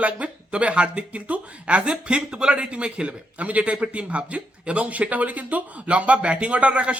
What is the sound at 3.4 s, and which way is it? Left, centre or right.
Speech, right.